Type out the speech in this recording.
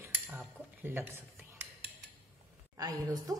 आपको लग सकते हैं। आइए दोस्तों।